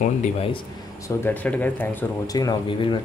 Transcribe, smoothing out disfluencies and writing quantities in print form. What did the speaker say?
Device. So that's it guys, thanks for watching. Now we will meet.